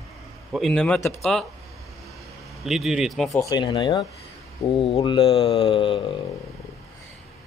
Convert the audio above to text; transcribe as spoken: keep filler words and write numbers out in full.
وإنما تبقى les durites منفوخين هنايا وال.